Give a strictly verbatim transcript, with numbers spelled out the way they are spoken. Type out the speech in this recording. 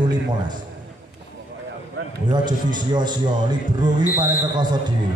limolas. Kuwi aja disia-sia, libero kuwi paling rekoso dhewe.